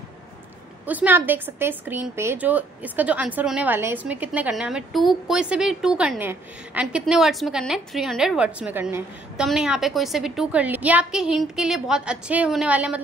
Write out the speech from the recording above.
उसमें आप देख सकते हैं स्क्रीन पे जो इसका जो आंसर होने वाले हैं, इसमें कितने करने हैं हमें, 2, कोई से भी 2 करने हैं एंड कितने वर्ड्स में करने हैं, 300 वर्ड्स में करने हैं। तो हमने यहाँ पे कोई से भी 2 कर ली। ये आपके हिंट के लिए बहुत अच्छे होने वाले हैं।